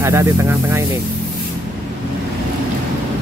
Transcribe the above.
Ada di tengah-tengah ini.